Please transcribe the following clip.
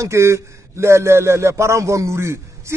Que les parents vont nourrir. Si.